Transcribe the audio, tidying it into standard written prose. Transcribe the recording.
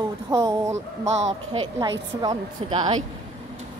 Hall Market later on today.